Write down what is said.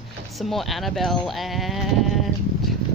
Some more Annabelle and...